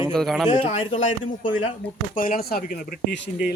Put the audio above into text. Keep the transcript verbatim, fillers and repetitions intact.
നമുക്കത് കാണാൻ പറ്റും. ആയിരത്തി തൊള്ളായിരത്തി മുപ്പതിലാണ് മുപ്പതിലാണ് സ്ഥാപിക്കുന്നത് ബ്രിട്ടീഷ് ഇന്ത്യയിൽ.